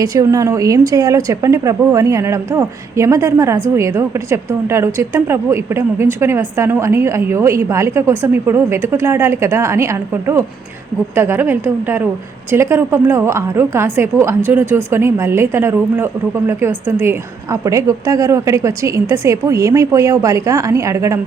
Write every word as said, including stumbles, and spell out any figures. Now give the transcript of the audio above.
వేచి ఉన్నాను, ఏం చేయాలో చెప్పండి ప్రభు అని అనడంతో యమధర్మరాజు ఏదో ఒకటి చెప్తూ ఉంటాడు. చిత్తం ప్రభు, ఇప్పుడే ముగించుకొని వస్తాను అని. అయ్యో ఈ బాలిక కోసం ఇప్పుడు వెతుకులాడాలి కదా అని అనుకుంటూ గుప్తా గారు వెళ్తూ ఉంటారు. చిలక రూపంలో ఆరు కాసేపు అంజును చూసుకొని మళ్ళీ తన రూమ్లో రూపంలోకి వస్తుంది. అప్పుడే గుప్తా గారు అక్కడికి వచ్చి ఇంతసేపు ఏమైపోయావు బాలిక అని అడగడం.